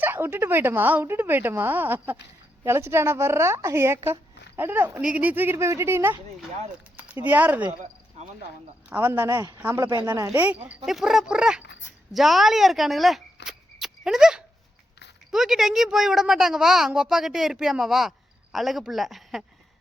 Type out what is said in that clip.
விட்டுட்டு போயிட்டோமா, விட்டுட்டு போயிட்டோமா. இழைச்சிட்டானா வர்றா ஏக்கம். அடடா, நீ தூக்கிட்டு போய் விட்டுட்டீங்கன்னா. இது யாருது? அவன் தானே, ஆம்பளை பையன் தானே. டேய் டேய், புர்றா புர்றா, ஜாலியாக இருக்கானுங்களே. என்னது தூக்கிட்டு எங்கேயும் போய் விட மாட்டாங்க. வா, அவங்க அப்பா கிட்டே இருப்பியாம்மா, வா. அழகு பிள்ளை.